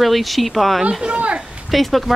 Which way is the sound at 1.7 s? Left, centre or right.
Centre.